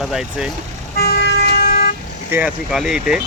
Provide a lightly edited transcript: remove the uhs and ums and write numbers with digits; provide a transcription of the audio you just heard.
जायचंय. इथे अशी खाली इथे.